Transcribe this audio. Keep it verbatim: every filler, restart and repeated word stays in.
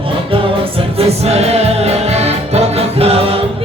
Oddałam serce swe, pokochałam.